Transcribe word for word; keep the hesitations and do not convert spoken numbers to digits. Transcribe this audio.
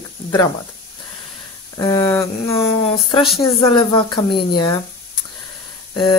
Dramat. No, strasznie zalewa kamienie.